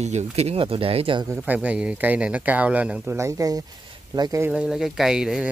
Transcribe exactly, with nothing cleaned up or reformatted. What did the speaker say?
Dự kiến là tôi để cho cái cây này, cây này nó cao lên, tôi lấy cái lấy cái lấy lấy cái cây để.